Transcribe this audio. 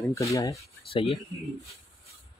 कर लिया है, सही है।